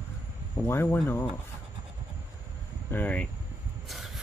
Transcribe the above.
Why one off? Alright.